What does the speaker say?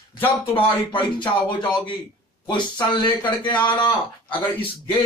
जब तुम्हारी परीक्षा हो जाओगी क्वेश्चन लेकर के आना। अगर इस गेट।